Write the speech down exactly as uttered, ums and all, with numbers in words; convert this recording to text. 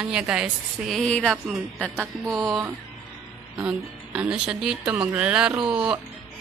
Niya guys, kasi hirap magtatakbo. Mag, ano siya dito, maglalaro.